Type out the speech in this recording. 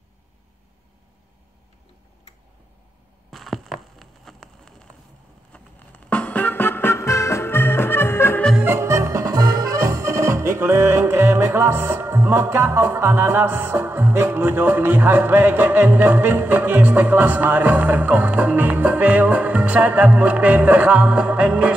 Ik kleur in crème glas, mokka of ananas. Ik moet ook niet hard werken en dat vind ik eerste klas. Maar ik verkocht niet veel, ik zei dat moet beter gaan. En nu